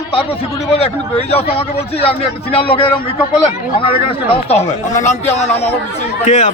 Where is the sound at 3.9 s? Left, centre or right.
Left.